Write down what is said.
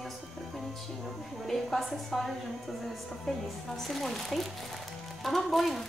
Super bonitinho. Veio com acessórios juntos, eu estou feliz. Próximo item é uma boina.